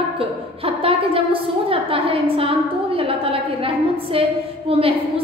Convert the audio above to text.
तक, हत्ता कि जब वो सो जाता है इंसान तो भी अल्लाह ताला की रहमत से वो महफूज।